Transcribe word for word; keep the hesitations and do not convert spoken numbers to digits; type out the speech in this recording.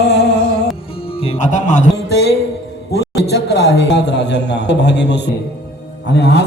की आता माझ्या ते पूर्ण चक्र आहे राजांना भागी बसू आणि आज.